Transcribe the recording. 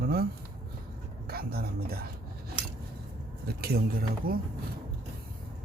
이거는 간단합니다. 이렇게 연결하고.